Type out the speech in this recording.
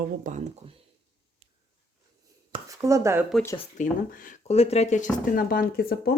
Банку. Вкладаю по частинам. Коли третя частина банки заповнена,